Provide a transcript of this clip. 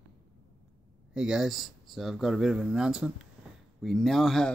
Hey guys, so I've got a bit of an announcement. We now have